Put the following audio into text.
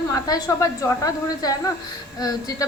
মাথায় সবার জটা ধরে যায় না, যেটা।